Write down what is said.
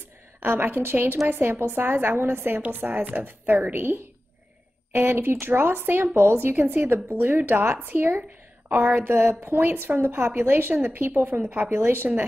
I can change my sample size. I want a sample size of 30. And if you draw samples, you can see the blue dots here are the points from the population, the people from the population that